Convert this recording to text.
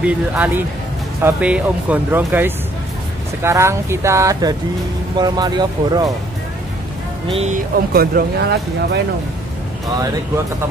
Ambil alih HP Om Gondrong guys. Sekarang kita ada di Mall Malioboro. Ini Om Gondrongnya lagi ngapain Om? Oh, ini gua ketemu.